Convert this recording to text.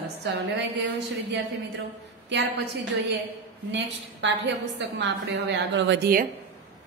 ચાલો, લેવાઈ ગયો છે વિદ્યાર્થી મિત્રો. ત્યાર પછી જોઈએ નેક્સ્ટ પાઠ્યપુસ્તકમાં આપણે હવે આગળ વધીએ.